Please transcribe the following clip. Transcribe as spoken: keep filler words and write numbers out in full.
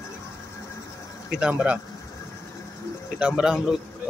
पीताम्बरा पीताम्बरा हम लोग।